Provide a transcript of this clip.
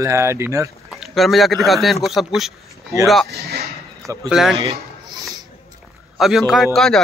है डिनर। घर में जाके दिखाते हैं इनको सब कुछ, पूरा सब कुछ प्लान। अभी हम कहाँ जा